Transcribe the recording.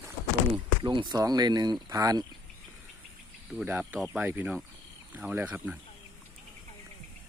ลงสองเลยหนึ่งผ่าน ดูดาบต่อไปพี่น้อง เอาแล้วครับนั่น